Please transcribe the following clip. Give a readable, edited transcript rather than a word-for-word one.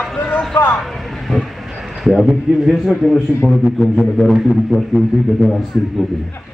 Já bych tím věřil těm našim politikům, že neberou ty úplatky u těch betonářských klubů.